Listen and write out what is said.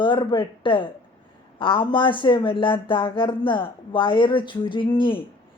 വേർപെട്ട് ആമാശയമെല്ലാം തകർന്ന് വയറ് ചുരുങ്ങി.